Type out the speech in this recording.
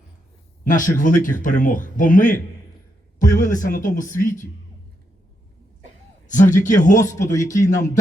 наших великих перемог. Бо ми появилися на тому світі завдяки Господу, який нам дав.